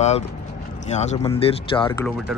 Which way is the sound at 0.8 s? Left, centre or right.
Left.